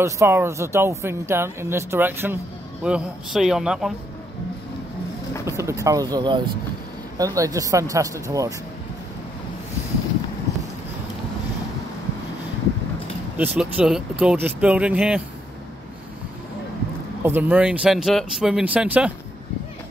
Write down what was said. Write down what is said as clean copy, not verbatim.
As far as the dolphin down in this direction, we'll see on that one. Look at the colours of those. Aren't they just fantastic to watch? This looks a gorgeous building here of the Marine Centre, Swimming Centre.